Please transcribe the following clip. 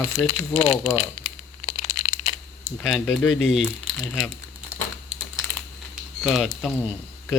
Festival ก็ ผ่านไปด้วยดีนะครับ ก็ต้องเกิด